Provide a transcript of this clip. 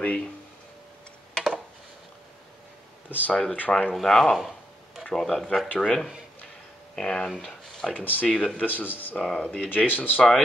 This side of the triangle now, I'll draw that vector in, and I can see that this is the adjacent side.